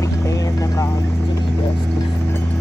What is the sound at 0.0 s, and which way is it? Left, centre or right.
Vehicle, left.